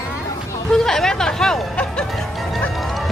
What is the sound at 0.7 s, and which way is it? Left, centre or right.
Speech, centre.